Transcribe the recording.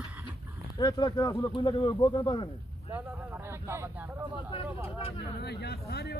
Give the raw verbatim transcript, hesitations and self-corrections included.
ए तरह करा सुन कोई लगे वो कर पाने।